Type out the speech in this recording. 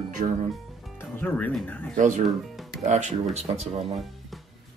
German. Those are really nice. Those are actually really expensive online.